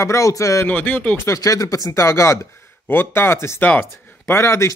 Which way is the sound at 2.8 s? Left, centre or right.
Left.